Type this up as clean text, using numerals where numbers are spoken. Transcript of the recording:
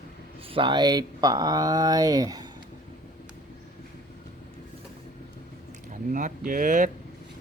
ใส่ไป ขันน็อตยึด